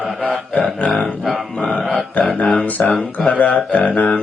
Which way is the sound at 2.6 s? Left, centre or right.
Left.